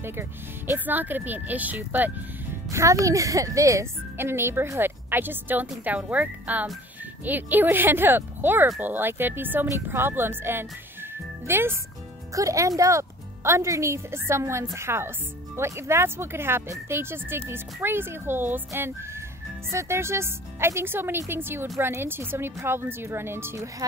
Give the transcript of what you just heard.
bigger. It's not going to be an issue, but having this in a neighborhood, I just don't think that would work. It would end up horrible. Like, there'd be so many problems, and this could end up underneath someone's house. Like, that's what could happen. They just dig these crazy holes, and so there's just, I think, so many things you would run into, so many problems you'd run into.